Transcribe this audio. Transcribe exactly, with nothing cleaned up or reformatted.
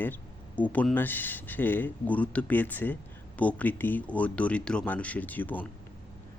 উপন্যাসে গুরুত্ব পেয়েছে প্রকৃতি ও দরিদ্র মানুষের জীবন।